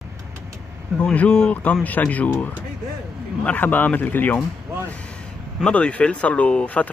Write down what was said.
Bonjour comme chaque jour. مرحبا مثل كل يوم. ما بده يفل، صار له فترة.